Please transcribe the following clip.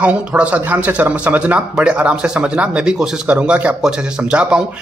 हूं, थोड़ा सा ध्यान से समझना, बड़े आराम से समझना। मैं भी कोशिश करूंगा कि आपको अच्छे से समझा पाऊं।